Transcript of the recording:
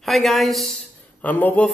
Hi guys, I'm over.